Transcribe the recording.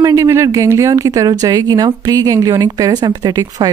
Mandibular ganglion की तरफ जाएगी ना pre ganglionic parasympathetic.